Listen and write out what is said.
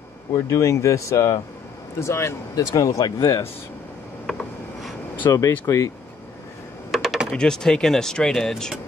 We're doing this design that's going to look like this. So basically, you're just taking a straight edge.